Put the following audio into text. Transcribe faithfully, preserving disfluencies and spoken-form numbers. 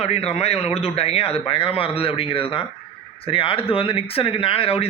அப்படின்ற மாதிரி ஒன்று கொடுத்து விட்டாங்க. அது பயங்கரமாக இருந்தது அப்படிங்கிறது தான். சரி, அடுத்து வந்து நிக்சனுக்கு நானே ரவுடி.